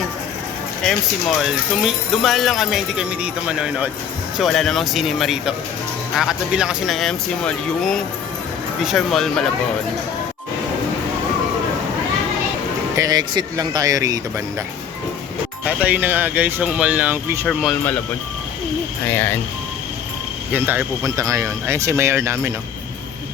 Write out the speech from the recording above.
MC Mall. So, dumaan lang kami, hindi kami dito manonood. Kasi wala namang cinema rito. Katabi lang kasi ng MC Mall yung Fisher Mall Malabon. Eh, exit lang tayo rito banda. At ayun na nga guys yung mall ng Fisher Mall Malabon. Ayan. Diyan tayo pupunta ngayon. Ayan si mayor namin, no.